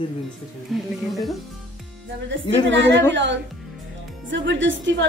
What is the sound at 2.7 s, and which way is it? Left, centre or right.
A woman's voice, right.